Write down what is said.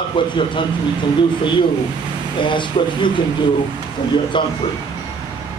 What your country can do for you, ask what you can do for your country.